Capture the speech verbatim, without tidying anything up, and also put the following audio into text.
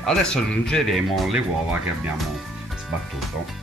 Adesso aggiungeremo le uova che abbiamo sbattuto.